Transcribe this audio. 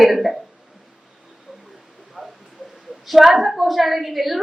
ಇರುತ್ತೆ. ಶ್ವಾಸಕೋಶ ಅಂದ್ರೆ ನೀವೆಲ್ಲರೂ.